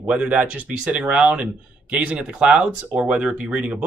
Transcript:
Whether that just be sitting around and gazing at the clouds, or whether it be reading a book.